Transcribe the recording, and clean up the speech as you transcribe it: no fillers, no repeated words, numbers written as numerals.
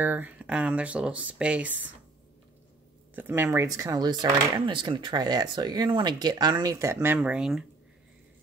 There's a little space that the membrane's kind of loose already. I'm just going to try that. So you're going to want to get underneath that membrane.